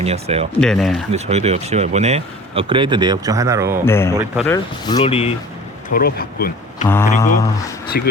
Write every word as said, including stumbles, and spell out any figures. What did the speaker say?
이었어요. 네네. 근데 저희도 역시 이번에 업그레이드 내역 중 하나로 네. 로리터를 물로리터로 바꾼 아. 그리고 지금.